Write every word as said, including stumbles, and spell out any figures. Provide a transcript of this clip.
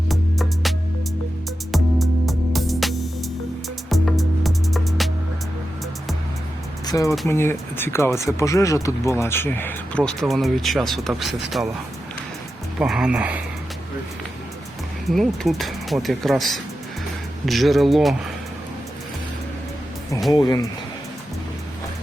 Це от мені цікаво, це пожежа тут була, чи просто воно від часу так все стало погано. Ну, тут от якраз джерело Говін.